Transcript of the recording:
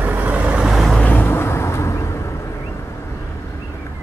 (no speech)